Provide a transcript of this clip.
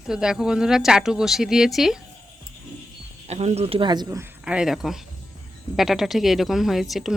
তো দেখো বন্ধুরা, চাটু বসিয়ে দিয়েছি, এখন রুটি ভাজবো। আর এই দেখো ব্যাটারটা ঠিক এরকম হয়েছে, একটু।